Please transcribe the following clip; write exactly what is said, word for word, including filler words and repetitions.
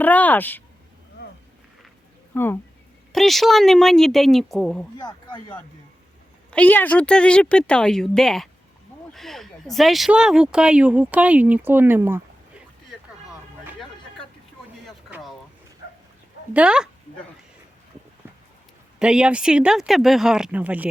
Гараж. О, прийшла, нема ніде нікого. Як, а я де? А я ж у тебе ж питаю, де? Ну ось я. Зайшла, гукаю, гукаю, нікого нема. Ух ти, яка гарна. Я, яка ти сьогодні яскрава. Да? Да. Та я завжди в тебе гарна, Валера.